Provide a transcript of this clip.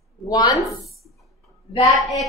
Once that